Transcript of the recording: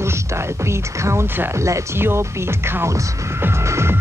Style Beat Counter, let your beat count.